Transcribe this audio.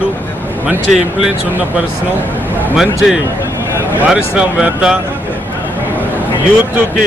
మంచి ఇన్ఫ్లుయెన్స్ ఉన్న పర్సన్, మంచి పారిశ్రామికవేత్త, యూత్కి.